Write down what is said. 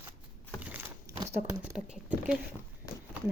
Ось так у нас пакетики.